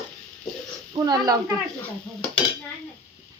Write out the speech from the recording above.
कुणाला लावते? करायचं काय थोडं? नाही नाही.